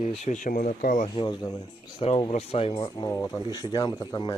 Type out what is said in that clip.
Свічами накала гнездами. Старого образца і малого, там більший діаметр, там менший.